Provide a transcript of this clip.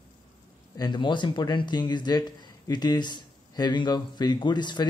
And the most important thing is that it is having a very good